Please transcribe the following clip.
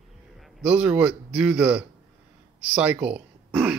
Those are what do the cycle.